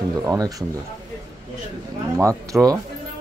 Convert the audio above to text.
সুন্দর, অনেক সুন্দর। মাত্র।